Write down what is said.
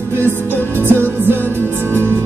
Bis unten Sand.